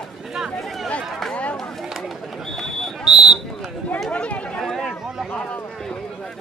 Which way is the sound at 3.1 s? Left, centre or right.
Centre.